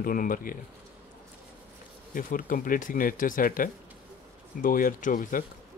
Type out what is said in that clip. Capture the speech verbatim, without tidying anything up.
To number के है। ये full complete signature set है दो हज़ार चौबीस तक।